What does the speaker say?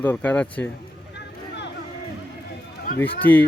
দরকার আছে। বৃষ্টি।